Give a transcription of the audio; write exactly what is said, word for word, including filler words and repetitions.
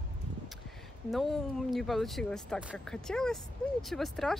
Ну, не получилось так, как хотелось. Ну, ничего страшного.